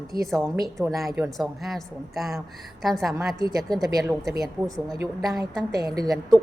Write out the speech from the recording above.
ที่ 2 มิถุนายน 2509 ท่านสามารถที่จะขึ้นทะเบียนลงทะเบียนผู้สูงอายุได้ตั้งแต่เดือนตุ